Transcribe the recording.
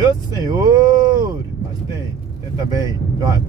Meu senhor! Mas tem também.